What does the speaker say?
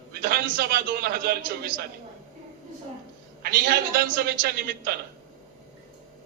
विधानसभा 2024 आली आणि ह्या विधानसभेच्या निमित्तानं.